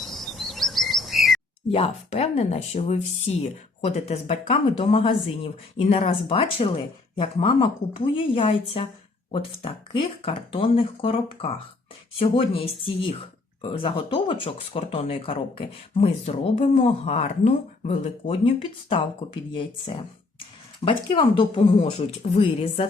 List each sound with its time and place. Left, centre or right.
0.0 s chirp: centre
1.7 s speech: left